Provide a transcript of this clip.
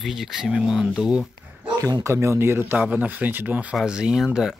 Vídeo que você me mandou, que um caminhoneiro estava na frente de uma fazenda.